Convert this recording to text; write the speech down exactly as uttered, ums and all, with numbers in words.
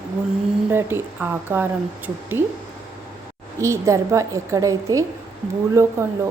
గుండ్రటి ఆకారం చుట్టి ఈ దర్భ ఎక్కడైతే భూలోకంలో.